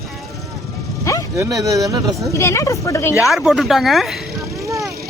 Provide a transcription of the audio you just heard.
என்ன இது? என்ன ட்ரெஸ்? இது என்ன ட்ரெஸ் போட்டிருக்கீங்க? யார் போட்டு விட்டாங்க?